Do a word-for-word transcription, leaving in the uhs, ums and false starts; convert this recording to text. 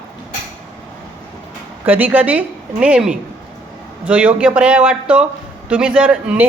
कधी कधी, नेहमी. जो योग्य पर्याय वाटतो. तुम्ही जर ने.